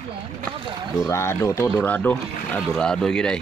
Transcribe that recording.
Dorado to, dorado. Ah, dorado gid ay.